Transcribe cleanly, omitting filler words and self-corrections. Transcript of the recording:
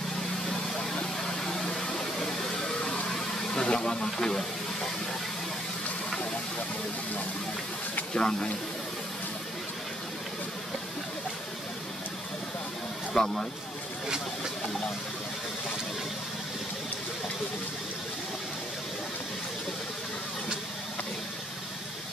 សរុបបានមកឃ្លីបច្រើនហើយស្ដាប់ហើយ។